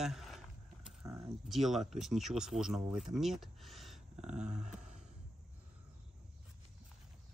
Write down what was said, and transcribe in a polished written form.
Дело, то есть ничего сложного в этом нет.